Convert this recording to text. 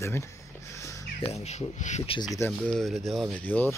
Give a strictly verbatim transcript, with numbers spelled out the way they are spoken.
Demin. Yani şu, şu çizgiden böyle devam ediyor.